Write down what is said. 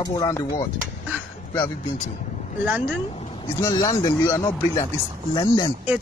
Travel around the world. Where have you been to? London. It's not London. You are not brilliant. It's London.